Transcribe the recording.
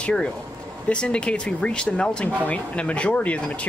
Material. This indicates we've reached the melting point and a majority of the material.